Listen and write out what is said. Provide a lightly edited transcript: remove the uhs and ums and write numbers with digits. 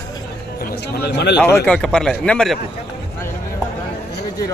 Okay okay, పర్లేదు. Number చెప్పు.